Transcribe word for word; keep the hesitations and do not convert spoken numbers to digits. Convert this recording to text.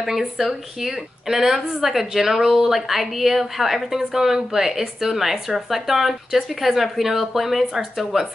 I think it's so cute. And I know this is like a general like idea of how everything is going, but it's still nice to reflect on just because my prenatal appointments are still once